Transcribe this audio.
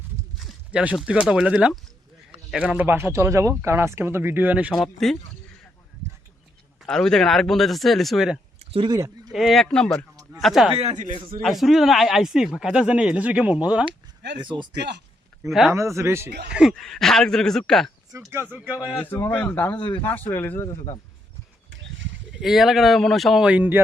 যারা সত্যি কথা বলে দিলাম। এখন আমরা বাসা চলে যাব, কারণ আজকের মতো ভিডিও এনে সমাপ্তি। আর ওই দেখেন আরেক বন্ধু আছে লিচু এরা চুরি কইরা। এই এক নাম্বার। আচ্ছা, আর চুরি না আইসি কাজা জানি লিচু কেমন মজা না? লিচু অস্থির, কিন্তু দাম আছে বেশি। আরেকজনকে চুক্কা। লিচু মনে হয় দাম আছে 500 টাকা লিচু আছে দাম। এই এলাকাটা মনে হয় সম্ভব ইন্ডিয়া।